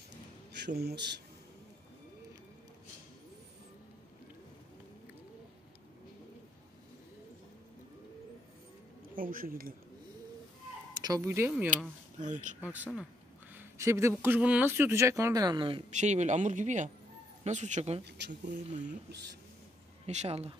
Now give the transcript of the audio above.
Bir şey olmaz. Ha bu şekilde. Çok büyük değil mi ya? Hayır. Baksana. Şey bir de bu kuş bunu nasıl yutacak onu ben anlamıyorum. Şey böyle amur gibi ya. Nasıl yutacak onu? Çek oraya, manyak mısın? İnşallah.